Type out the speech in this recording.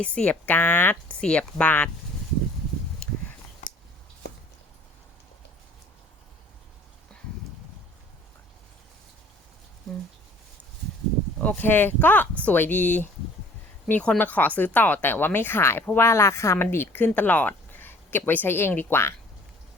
เสียบการ์ด เสียบบัตร โอเค ก็สวยดี มีคนมาขอซื้อต่อแต่ว่าไม่ขาย เพราะว่าราคามันดีดขึ้นตลอด เก็บไว้ใช้เองดีกว่า